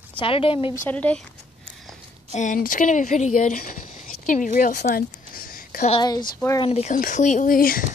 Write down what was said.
Saturday, maybe Saturday. And it's going to be pretty good. It's going to be real fun because we're going to be completely